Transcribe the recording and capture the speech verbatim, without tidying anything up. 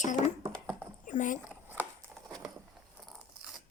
Açalım. Hemen.